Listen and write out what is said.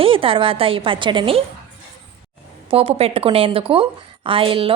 తర్వాత ఈ పచ్చడిని పోపు పెట్టుకునేందుకు ఆయిల్లో.